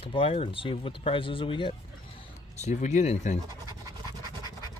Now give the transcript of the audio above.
Multiplier and see what the prizes that we get. See if we get anything.